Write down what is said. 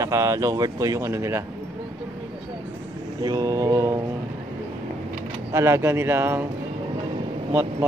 Naka-lowered po yung ano nila. Yung alaga nilang motmot.